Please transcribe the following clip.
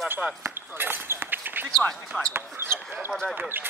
5-5. 6-5, 6-5. No more bad jokes.